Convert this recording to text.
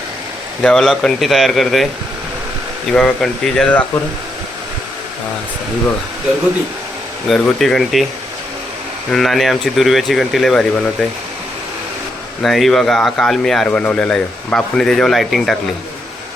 देवाला कंटी तयार करते. ही बघा कंटी, ज्याला दाखव रे. हा, ही बघा. घरगुती. घरगुती कंटी. नाणी आमची दुर्व्याची कंटी लय भारी बनवते. नाही, ही बघा, हा काल मी हार बनवलेला आहे. बापूने त्याच्यावर लाईटिंग टाकली.